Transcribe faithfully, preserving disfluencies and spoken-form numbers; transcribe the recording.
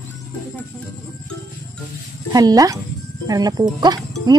Hala, narang lapuka.